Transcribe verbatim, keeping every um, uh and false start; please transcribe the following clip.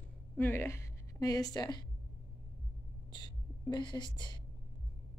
Mira, ahí está. ¿Ves este?